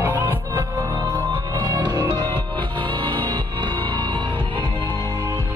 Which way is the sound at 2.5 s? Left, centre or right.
Right.